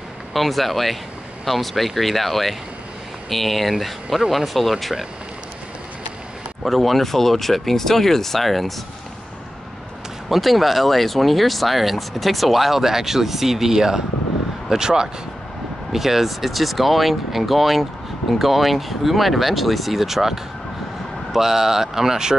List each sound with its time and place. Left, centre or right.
0.3 s speech: centre
6.6 s speech: centre
10.3 s speech: centre